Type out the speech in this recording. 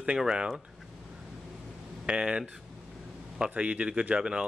Thing around, and I'll tell you you did a good job, and I'll